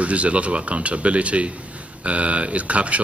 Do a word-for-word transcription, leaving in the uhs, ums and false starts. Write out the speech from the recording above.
Produces a lot of accountability. Uh, it captures.